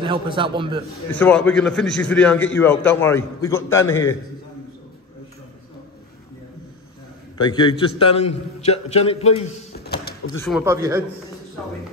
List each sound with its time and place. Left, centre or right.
0.0 s a man's voice: centre
1.2 s a man's voice: centre
7.5 s a man's voice: centre
9.8 s a sound: left
10.5 s a man's voice: centre